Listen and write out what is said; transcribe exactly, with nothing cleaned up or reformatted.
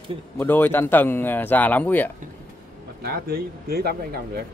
Một đôi tán tầng già lắm quý vị ạ. Lá tưới tưới tắm anh nào được.